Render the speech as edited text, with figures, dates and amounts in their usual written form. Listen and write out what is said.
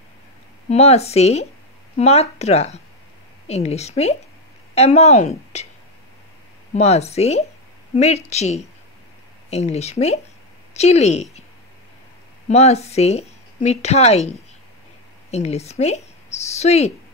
म से मात्रा, इंग्लिश में अमाउंट। म से मिर्ची, इंग्लिश में चिली। म से मिठाई, इंग्लिश में स्वीट।